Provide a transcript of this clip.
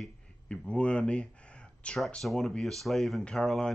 Buoni, tracks I Want to Be Your Slave and Caroline.